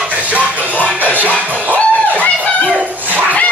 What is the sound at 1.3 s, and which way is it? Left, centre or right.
Music, right.